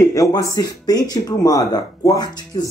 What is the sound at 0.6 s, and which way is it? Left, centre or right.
Speech, left.